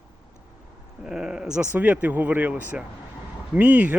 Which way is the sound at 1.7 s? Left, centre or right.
Right.